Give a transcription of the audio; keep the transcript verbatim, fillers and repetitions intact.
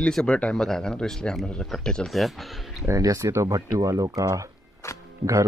दिल्ली से बड़े टाइम बाद आया था ना, तो इसलिए हमने सोचा इकट्ठे चलते हैं। एंड यस, ये तो भट्टू वालों का घर।